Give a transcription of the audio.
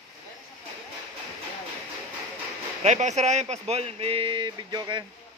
Ray, pakisara yung passball. May video kayo.